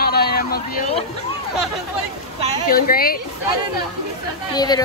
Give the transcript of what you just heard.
I am of you. I was like, You feeling great? Neither do